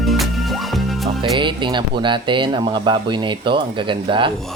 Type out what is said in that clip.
Okay, tingnan po natin ang mga baboy na ito. Ang gaganda.